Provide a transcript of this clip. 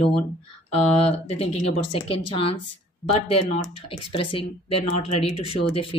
Alone. They're thinking about second chance, but they're not expressing, they're not ready to show their feelings.